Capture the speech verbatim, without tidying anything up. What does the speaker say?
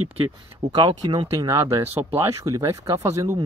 Porque o carro que não tem nada, é só plástico, ele vai ficar fazendo.